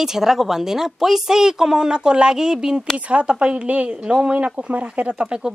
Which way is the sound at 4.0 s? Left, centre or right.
Centre.